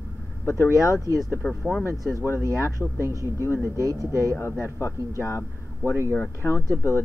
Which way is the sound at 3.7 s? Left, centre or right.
Right.